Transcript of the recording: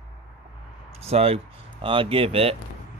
So I give it.